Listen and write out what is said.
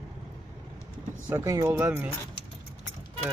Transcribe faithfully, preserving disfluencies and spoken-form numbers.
Sakın yol vermeyin.